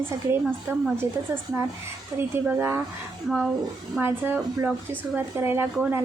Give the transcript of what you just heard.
सगळे मस्त मजेतच असणार. तर इथे बघा, माझं ब्लॉगची सुरुवात करायला कोण आलं.